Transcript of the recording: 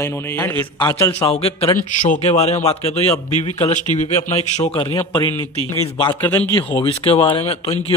इन्होंने। एंड आंचल साहू के current show के बारे में बात करें तो ये अभी भी कलर्स टीवी पे अपना एक शो कर रही है परिणीति। इस बात करते हैं इनकी हॉबीज के बारे में, तो इनकी।